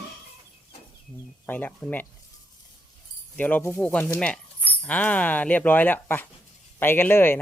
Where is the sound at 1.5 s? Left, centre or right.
Left.